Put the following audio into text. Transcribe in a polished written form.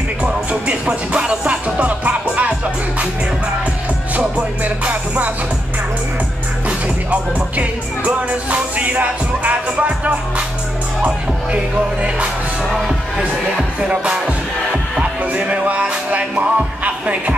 तिमी कराउँछौ त्यसपछि बाटो तात्छ, तर थाहा भयो आज जिम्मेवार सबै मेरो काँधमा छ। त्यसैले अब म केही गर्ने सोचिरहेको छु आजबाट, अनि केही गर्ने आश छ। त्यसैले हाँसेर बाँच्छु आफ्नो जिम्मेवारीलाई म आफ्नै।